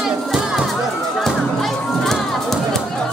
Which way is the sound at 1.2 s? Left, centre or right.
Centre.